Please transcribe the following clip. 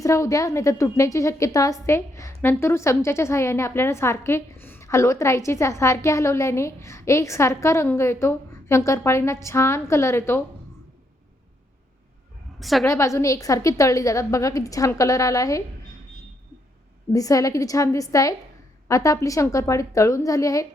राहू द्या, नाहीतर तुटण्याची शक्यता असते. नंतर चमच्याच्या साहाय्याने आपल्याला सारखे हलवत राहायचे. सारखे हलवल्याने एक सारखा रंग येतो, शंकरपाळींना छान कलर येतो. सगळ्या बाजूने एकसारखी तळली जातात. बघा किती छान कलर आला आहे, दिसायला किती छान दिसत आहेत. आता आपली शंकरपाळी तळून झाली आहे.